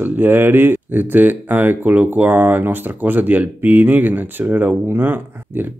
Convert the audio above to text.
Bersaglieri. Vedete, eccolo qua, la nostra cosa di alpini, che ne c'era una di alpini.